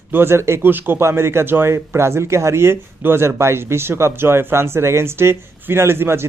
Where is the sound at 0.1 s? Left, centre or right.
Right.